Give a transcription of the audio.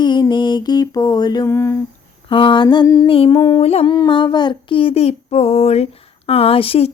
നേകി പോലും. ആ നന്ദി മൂലം അവർക്കിതിപ്പോൾ.